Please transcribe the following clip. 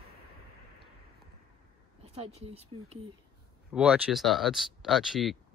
That's actually spooky. What actually is that? That's actually.